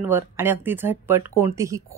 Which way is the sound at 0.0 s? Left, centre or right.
Centre.